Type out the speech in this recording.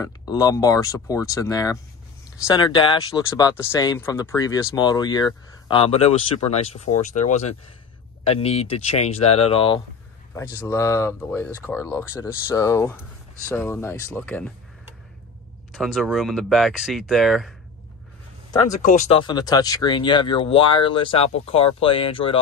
Lumbar supports in there. Center dash looks about the same from the previous model year, but it was super nice before, so there wasn't a need to change that at all. I just love the way this car looks. It is so, so nice looking. Tons of room in the back seat there. Tons of cool stuff on the touchscreen. You have your wireless Apple CarPlay, Android